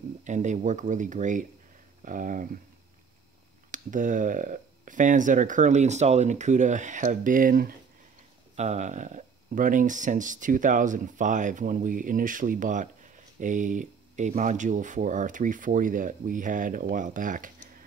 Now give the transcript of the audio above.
And they work really great. The fans that are currently installed in the Cuda have been running since 2005 when we initially bought a module for our 340 that we had a while back.